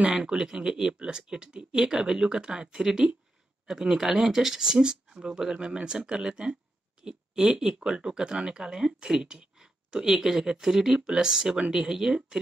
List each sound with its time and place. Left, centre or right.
0.2 s speech: centre